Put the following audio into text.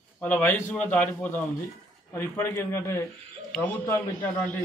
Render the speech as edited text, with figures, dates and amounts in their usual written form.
వాళ్ళ వయసు కూడా దాటిపోతూ ఉంది. మరి ఇప్పటికీ ఎందుకంటే ప్రభుత్వం పెట్టినటువంటి.